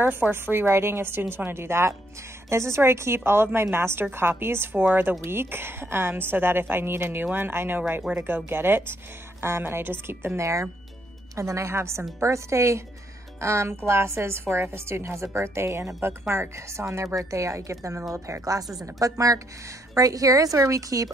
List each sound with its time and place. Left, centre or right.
0.2 s a woman's voice: right
18.9 s speech: right